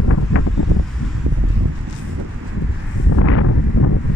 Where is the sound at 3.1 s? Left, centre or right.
Left.